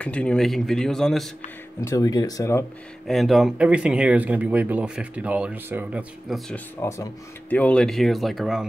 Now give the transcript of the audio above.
continue making videos on this until we get it set up. And everything here is going to be way below $50, so that's just awesome. The OLED here is like around